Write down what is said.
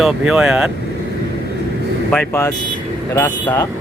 ভিওয়ার bypass রাস্তা।